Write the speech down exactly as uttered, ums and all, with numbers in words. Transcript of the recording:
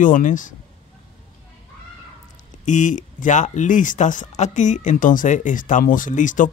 Y ya listas aquí, entonces estamos listos.